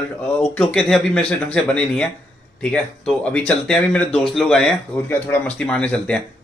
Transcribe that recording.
Okay okay थे, अभी मेरे से ढंग से बने नहीं है, ठीक है। तो अभी चलते हैं, अभी मेरे दोस्त लोग आए हैं, उनका थोड़ा मस्ती मारने चलते हैं।